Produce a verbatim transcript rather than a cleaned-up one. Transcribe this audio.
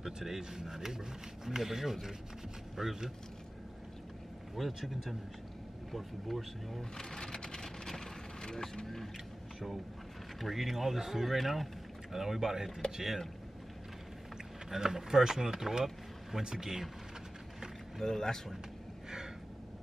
But today's just not it, bro. I mean, the burger was good. Burgers good. Where are the chicken tenders? Por favor, senor. Yes, man. So we're eating all this food right now, and then we about to hit the gym. And then the first one to throw up wins the game. No, the last one.